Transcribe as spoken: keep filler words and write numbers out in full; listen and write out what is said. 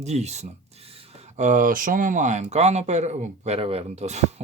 Дійсно. Е, що ми маємо? Кано пер... перевернуто.